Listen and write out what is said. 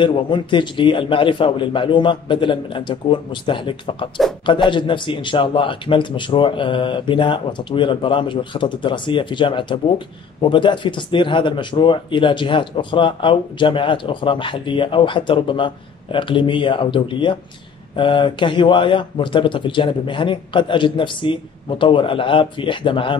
ومنتج للمعرفة وللمعلومة بدلا من أن تكون مستهلك فقط. قد أجد نفسي إن شاء الله أكملت مشروع بناء وتطوير البرامج والخطط الدراسية في جامعة تبوك، وبدأت في تصدير هذا المشروع إلى جهات أخرى أو جامعات أخرى محلية أو حتى ربما إقليمية أو دولية. كهواية مرتبطة في الجانب المهني. قد أجد نفسي مطور ألعاب في إحدى معامل.